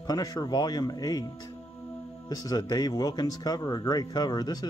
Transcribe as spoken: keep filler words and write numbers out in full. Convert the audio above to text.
Punisher Volume eight. This is a Dave Wilkins cover, a great cover. This is